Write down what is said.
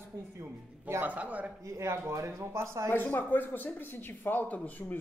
Pra um filme. Vão passar agora. E agora eles vão passar isso. Mas uma coisa que eu sempre senti falta nos filmes.